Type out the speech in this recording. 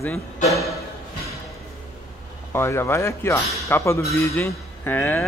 Hein? Ó, já vai aqui, ó. Capa do vídeo, hein? É.